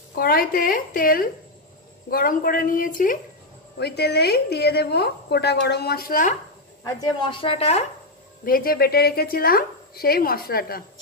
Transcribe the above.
কড়াইতে তেল গরম করে নিয়েছি, ওই তেলেই দিয়ে দেব গোটা গরম মশলা আর যে মশলাটা ভেজে বেটে রেখেছিলাম সেই মশলাটা।